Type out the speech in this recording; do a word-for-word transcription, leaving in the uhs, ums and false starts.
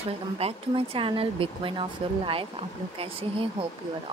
Welcome back to my channel Big Queen of Your Life. आप लोग कैसे हैं? Hope you are.